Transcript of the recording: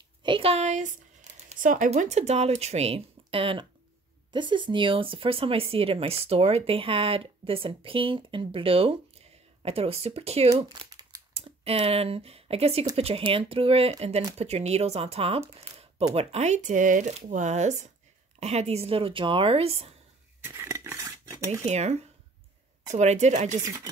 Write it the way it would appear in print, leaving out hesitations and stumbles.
Hey guys, so I went to Dollar Tree and this is new. It's the first time I see it in my store. They had this in pink and blue. I thought it was super cute. And I guess you could put your hand through it and then put your needles on top. But what I did was I had these little jars right here. So what I did, I just